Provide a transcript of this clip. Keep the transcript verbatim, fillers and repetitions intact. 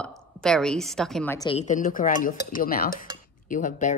Berries stuck in my teeth, and look around your, your mouth, you'll have berries.